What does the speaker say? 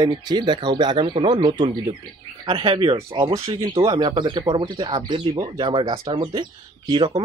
নিচ্ছি, দেখা হবে আগামী কোনো নতুন ভিডিওতে। আর হ্যাঁ ভিউয়ার্স, অবশ্যই কিন্তু আমি আপনাদেরকে পরবর্তীতে আপডেট দিব যে আমার গাছটার মধ্যে কী রকম।